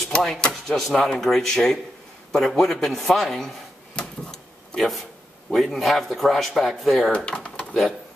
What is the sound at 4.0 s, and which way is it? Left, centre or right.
Drawer open or close, centre.